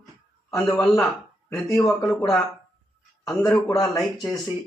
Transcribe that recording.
అందువలన ప్రతి ఒక్కరు కూడా అందరూ కూడా లైక్ చేసి.